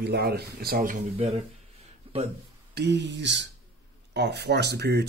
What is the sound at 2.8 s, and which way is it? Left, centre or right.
Speech, right.